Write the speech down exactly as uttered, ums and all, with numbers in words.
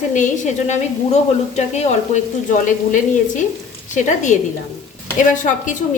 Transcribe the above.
নেই, সেজন্য আমি গুঁড়ো হলুদটাকেই অল্প একটু জলে গুলে নিয়েছি, সেটা দিয়ে দিলাম। এবার সব কিছু।